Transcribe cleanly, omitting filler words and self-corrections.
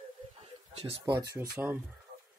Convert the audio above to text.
Ce spațiu o să am.